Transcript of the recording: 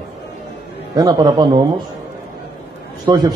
Ένα παραπάνω όμως στόχευσε.